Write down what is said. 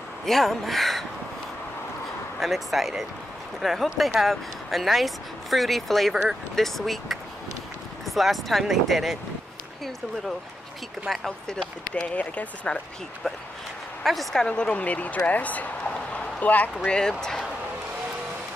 Yum. I'm excited. And I hope they have a nice fruity flavor this week, because last time they didn't. Here's a little peek of my outfit of the day. I guess it's not a peek, but I've just got a little midi dress, black ribbed.